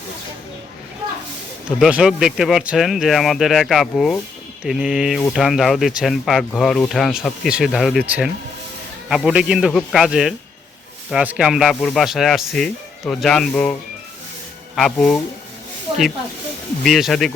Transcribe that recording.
তো দর্শক দেখতে পাচ্ছেন যে আমাদের এক আপু, তিনি উঠান ঝাড়ু দিচ্ছেন, পাকঘর উঠান সব কিছুই ঝাড়ু দিচ্ছেন। আপুটি কিন্তু খুব কাজের। তো আজকে আমরা আপুর বাসায় আসছি, তো জানবো আপু কি বিয়ে শাদী।